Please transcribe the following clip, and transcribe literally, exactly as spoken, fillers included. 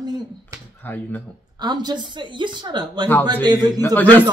I mean, How you know? I'm just saying, you shut up. Like his birthday is How do you know? he's a Virgo.